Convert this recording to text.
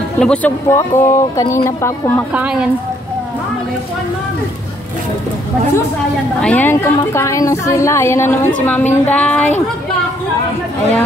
Nabusog po ako. Kanina pa kumakain. Ayan, kumakain na sila. Ayan na naman si Maminday. Ayan.